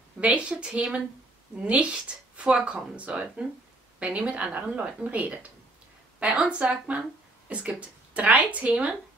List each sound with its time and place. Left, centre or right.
0.2 s a woman's voice: right